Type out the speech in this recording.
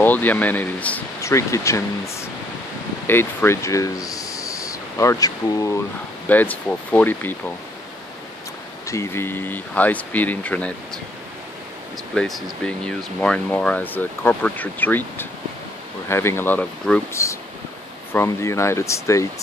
All the amenities, 3 kitchens, 8 fridges, large pool, beds for 40 people, TV, high-speed internet. This place is being used more and more as a corporate retreat. We're having a lot of groups from the United States.